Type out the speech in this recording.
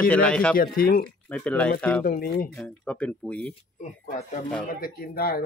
กินแล้ว ไม่เป็นไรครับ ขี้เกียจทิ้ง ไม่เป็นไร มาทิ้ง ครับ ตรงนี้ ก็เป็นปุ๋ย กว่าจะมันจะกินได้